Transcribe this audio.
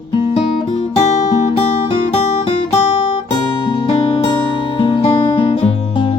(no speech)